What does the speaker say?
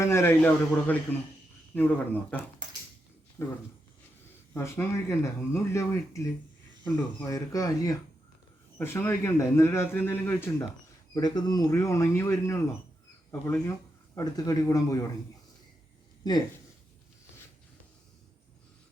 നേരമായില്ല അവിടെ കൂടെ കളിക്കണു. ഇനി ഇവിടെ കിടന്നോ കേട്ടോ, ഇവിടെ കിടന്നു. ഭക്ഷണം കഴിക്കണ്ട, ഒന്നുമില്ല വീട്ടിൽ. കണ്ടോ, വയറ് കാലിയാ. ഭക്ഷണം കഴിക്കണ്ട. ഇന്നലെ രാത്രി എന്തെങ്കിലും കഴിച്ചിട്ടുണ്ടോ? ഇവിടെയൊക്കെ ഇത് മുറി ഉണങ്ങി വരുന്നുള്ളൂ. അപ്പോഴേക്കും അടുത്ത് കടി കൂടാൻ പോയി തുടങ്ങി ഇല്ലേ?